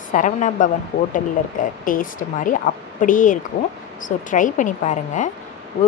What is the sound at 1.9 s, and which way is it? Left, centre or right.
Speech, left.